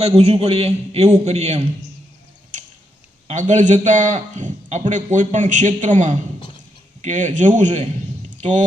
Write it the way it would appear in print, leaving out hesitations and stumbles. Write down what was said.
કંઈક ઊંચું કરીએ એવું કરીએ એમ. આગળ જતાં આપણે કોઈ પણ ક્ષેત્રમાં કે જવું છે તો.